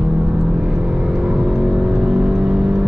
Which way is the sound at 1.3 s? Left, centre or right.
Centre.